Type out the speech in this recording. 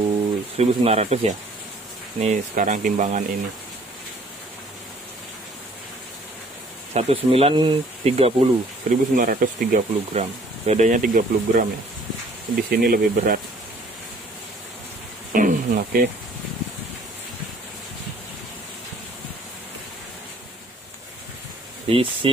1900 ya. Ini sekarang timbangan ini 1930, 1930 gram. Bedanya 30 gram ya. Di sini lebih berat. Oke. Di